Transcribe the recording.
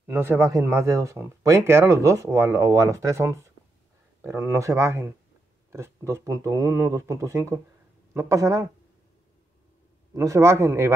No se bajen más de 2 ohms. Pueden quedar a los 2 o a los 3 ohms, pero no se bajen. 2.1, 2.5, no pasa nada. No se bajen.